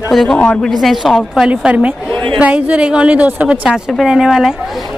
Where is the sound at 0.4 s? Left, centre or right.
Centre.